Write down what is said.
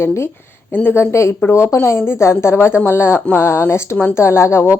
ఎందుకంటే ఇప్పుడు ఓపెన్ అయింది, దాని తర్వాత మళ్ళీ మా నెక్స్ట్ మంత్ అలాగా.